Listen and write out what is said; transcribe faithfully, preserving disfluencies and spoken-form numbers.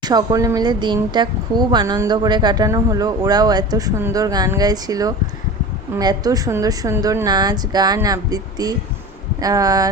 সকলে মিলে দিনটা খুব আনন্দ করে কাটানো হলো। ওরাও এত সুন্দর গান গাইছিল, এত সুন্দর সুন্দর নাচ গান আবৃত্তি।